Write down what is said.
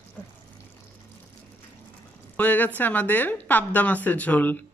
হয়ে গেছে আমাদের পাবদা মাছের ঝোল।